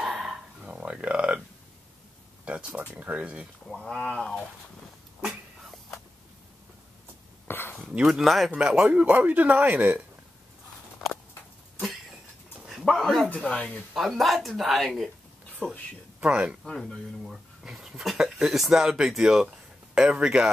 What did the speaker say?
Oh my god. That's fucking crazy. Wow. You were denying it from Matt. Why were you denying it? Why are you denying it? I'm not denying it. You're full of shit. Brian. I don't even know you anymore. It's not a big deal. Every guy.